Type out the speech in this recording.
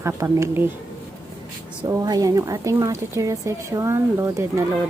Kapamili. So, ayan yung ating mga chichirya section. Loaded na loaded.